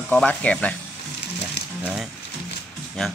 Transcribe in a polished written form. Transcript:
Có bát kẹp này. Đấy nha.